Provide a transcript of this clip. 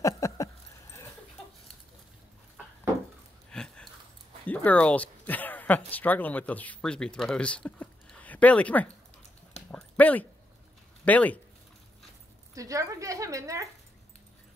You girls are struggling with those Frisbee throws. Bailey, come here. Bailey. Bailey. Did you ever get him in there?